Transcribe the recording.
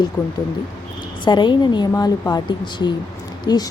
మేల్కొంటుంది. సరైన నియమాలు పాటించి ఈ.